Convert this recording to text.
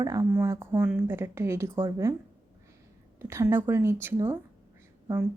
আম্মু এখন ব্যাটারটা রেডি করবে। তো ঠান্ডা করে নিচ্ছিল, কারণ।